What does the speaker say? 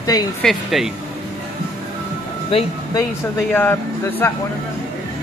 15.50. These are the, there's that one.